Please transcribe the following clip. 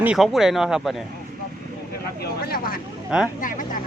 นี่ของผู้ใดเนาะครับบัดนี้ ฮะ